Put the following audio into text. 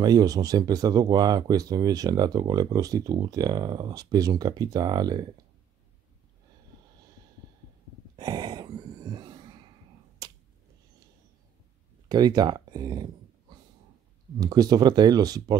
Ma io sono sempre stato qua, questo invece è andato con le prostitute, ha speso un capitale. Carità, in questo fratello si